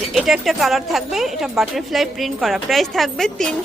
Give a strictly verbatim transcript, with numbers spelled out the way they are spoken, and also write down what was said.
এটা একটা কালার থাকবে, এটা বাটারফ্লাই প্রিন্ট করা, প্রাইস থাকবে তিন।